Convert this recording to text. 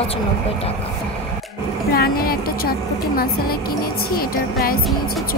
95 টাকা। প্রাণের একটা চটপটি মশলা কিনেছি, এটার প্রাইস নিয়েছে।